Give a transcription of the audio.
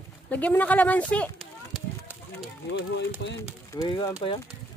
Lagyan mo ng kalamansi. Hiwa-hiwain pa yan. Hiwa-hiwain pa yan?